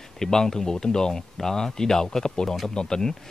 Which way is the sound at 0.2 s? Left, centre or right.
Centre.